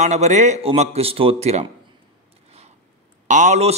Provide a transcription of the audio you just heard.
ஆனவரே உமக்கு ஸ்தோத்திரம்.